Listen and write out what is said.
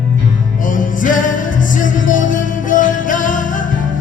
언제쯤 모든 걸 다.